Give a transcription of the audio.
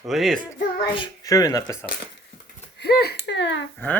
Лист. Давай. Що він написав? Га?